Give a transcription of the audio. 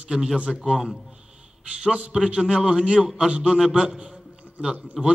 Язиком. Що спричинило гнів аж до небе?